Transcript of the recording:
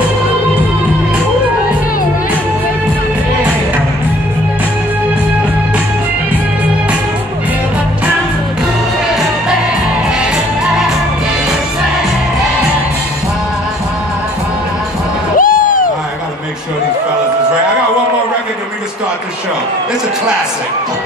All right, I gotta make sure these fellas is right. I got one more record and we can start the show. It's a classic.